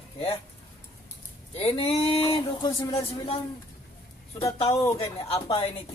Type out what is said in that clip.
Ya. Ini Dukun 99 sudah tahu kan apa ini.